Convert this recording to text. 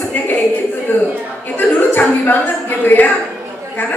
Kayak gitu tuh. Itu dulu canggih banget gitu ya. Karena